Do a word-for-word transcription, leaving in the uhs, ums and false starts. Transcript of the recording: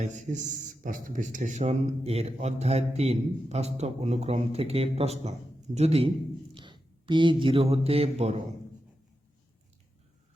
Analysis, বাস্তব বিশ্লেষণ এর অধ্যায় তিন, বাস্তব অনুক্রম থেকে প্রশ্ন। যদি পি জিরো হতে বড়।